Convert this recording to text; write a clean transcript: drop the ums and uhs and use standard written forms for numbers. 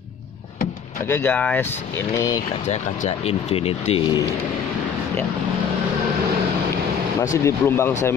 Oke guys, ini kaca-kaca Infinity ya. Masih di Plumbang saya.